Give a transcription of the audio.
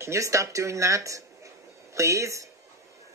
Can you stop doing that? Please?